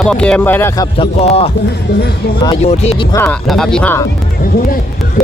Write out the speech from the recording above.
เกมไปนะครับสกอร์ อยู่ที่ 25 นะครับ 25